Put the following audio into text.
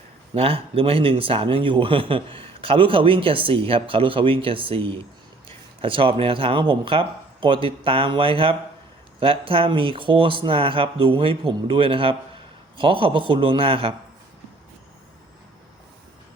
นะหรือไม่13ยังอยู่ ขาลูกขาวิ่ง74ครับขาลูกขาวิ่ง74ถ้าชอบแนวทางของผมครับ กดติดตามไว้ครับ และถ้ามีโฆษณาครับดูให้ผมด้วยนะครับ ขอขอบพระคุณล่วงหน้าครับ